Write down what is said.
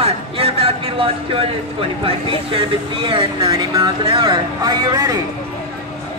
You're about to be launched 225 feet straight up into the air at 90 miles an hour. Are you ready?